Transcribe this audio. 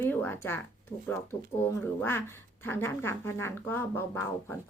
อาจจะถูกหลอกถูกโกง หรือว่าทางด้านการพนันก็เบาๆผ่